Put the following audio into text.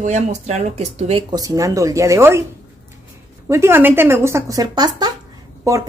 Voy a mostrar lo que estuve cocinando el día de hoy. Últimamente me gusta cocer pasta porque